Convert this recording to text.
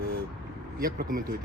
Як прокоментуєте?